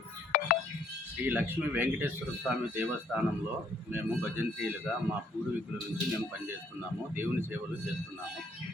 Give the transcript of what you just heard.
శ్రీ లక్ష్మీ వెంకటేశ్వర స్వామి దేవస్థానంలో మేము భజంత్రీలుగా మా పూర్వీకుల నుంచి మేము పనిచేస్తున్నాము, దేవుని సేవలు చేస్తున్నాము.